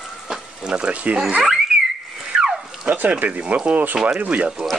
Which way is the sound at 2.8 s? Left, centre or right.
Right.